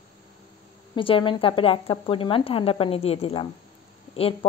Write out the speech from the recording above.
Measurement কাপের 1 cup পরিমাণ ঠান্ডা পানি দিয়ে দিলাম। এরপর।